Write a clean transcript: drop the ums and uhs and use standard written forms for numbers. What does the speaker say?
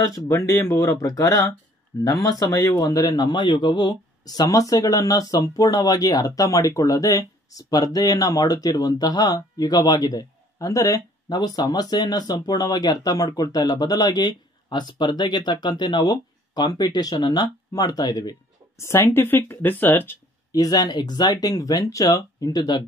ಬಂಡಿ ಎಂಬುವರ ಪ್ರಕಾರ ನಮ್ಮ ಸಮಯವು, ಅಂದರೆ ನಮ್ಮ ಯುಗವು, ಸಮಸ್ಯೆಗಳನ್ನು ಸಂಪೂರ್ಣವಾಗಿ ಅರ್ಥ ಮಾಡಿಕೊಳ್ಳದೆ ಸ್ಪರ್ಧೆಯನ್ನ ಮಾಡುತ್ತಿರುವಂತಹ ಯುಗವಾಗಿದೆ. ಅಂದರೆ ನಾವು ಸಮಸ್ಯೆಯನ್ನ ಸಂಪೂರ್ಣವಾಗಿ ಅರ್ಥ ಮಾಡ್ಕೊಳ್ತಾ ಇಲ್ಲ, ಬದಲಾಗಿ ಆ ಸ್ಪರ್ಧೆಗೆ ತಕ್ಕಂತೆ ನಾವು ಕಾಂಪಿಟೇಷನ್ ಅನ್ನ ಮಾಡ್ತಾ ಇದ್ದೀವಿ. Scientific research is an exciting venture into the